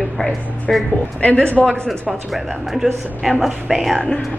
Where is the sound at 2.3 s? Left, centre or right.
Centre.